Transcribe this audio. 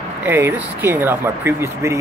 Hey, this is keying it off my previous video.